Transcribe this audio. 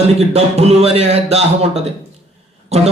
డబ్బులు అనే దాహం ఉంటుంది.